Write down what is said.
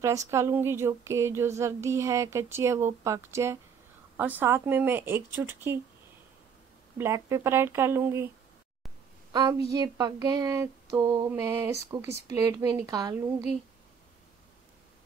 Press कर लूँगी, जो कि जो जर्दी है कच्ची है वो पक जाए। और साथ में मैं एक चुटकी black pepper add कर लूँगी। अब ये पक गए हैं तो मैं इसको किसी प्लेट में निकाल लूँगी।